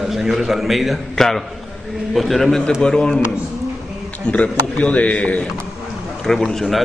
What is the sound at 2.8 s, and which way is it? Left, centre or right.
Speech, centre.